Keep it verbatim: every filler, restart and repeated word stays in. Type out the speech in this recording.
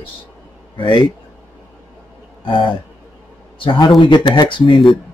Right? Uh, so how do we get the hexamine to,